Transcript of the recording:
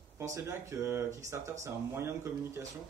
Pensez bien que Kickstarter, c'est un moyen de communication.